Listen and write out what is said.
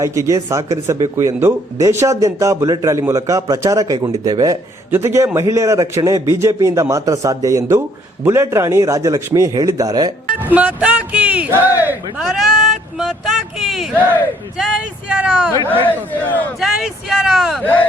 ಆಯ್ಕೆಗೆ ಸಹಕರಿಸಬೇಕು ಎಂದು ದೇಶಾದ್ಯಂತ ಬುಲೆಟ್ ರ್ಯಾಲಿ ಮೂಲಕ ಪ್ರಚಾರ ಕೈಗೊಂಡಿದ್ದೇವೆ. ಜೊತೆಗೆ ಮಹಿಳೆಯರ ರಕ್ಷಣೆ ಬಿಜೆಪಿಯಿಂದ ಮಾತ್ರ ಸಾಧ್ಯ ಎಂದು ಬುಲೆಟ್ ರಾಣಿ ರಾಜಲಕ್ಷ್ಮಿ ಹೇಳಿದ್ದಾರೆ. माता की, भारत माता की जय! सियाराम, जय सियाराम।